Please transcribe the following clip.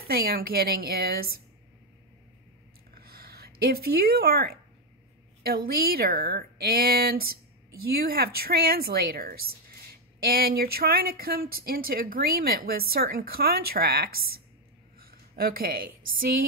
Thing I'm getting is, if you are a leader and you have translators and you're trying to come into agreement with certain contracts, okay, see,